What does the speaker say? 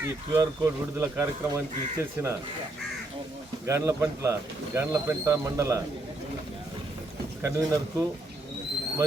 ఈ QR code విడుదల కార్యక్రమానికి ఇచ్చేసిన గాండ్లపెంట మండల కన్వీనర్కు.